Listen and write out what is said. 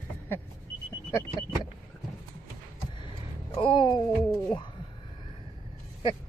Oh.